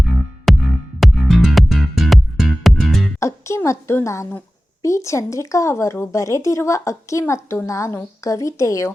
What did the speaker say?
ಅಕ್ಕಿ ಮತ್ತು ನಾನು. ಪಿ. ಚಂದ್ರಿಕಾ ಅವರು ಬರೆದಿರುವ ಅಕ್ಕಿ ಮತ್ತು ನಾನು ಕವಿತೆಯು.